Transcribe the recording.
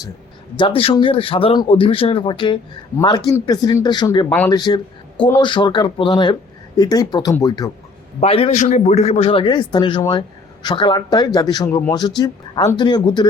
জাতিসংঘের সাধারণ অধিবেশনের ফাঁকে মার্কিন প্রেসিডেন্টের সঙ্গে বাংলাদেশের কোনো সরকার প্রধানের এটাই প্রথম বৈঠক। বাইডেনের সঙ্গে বৈঠকে বসার আগে স্থানীয় সময় সকাল 8টায় জাতিসংঘ মহাসচিব আন্তোনিও।